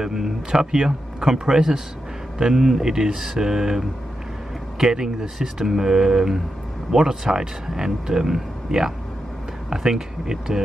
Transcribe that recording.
top here compresses, then it is getting the system watertight, and yeah, I think it